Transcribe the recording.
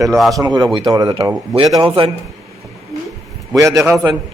আসন কইরা বইতা পারে যেটা। বইয়া দেখাও চাইন, বইয়া দেখাও চাইন।